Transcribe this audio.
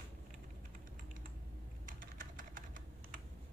(no speech)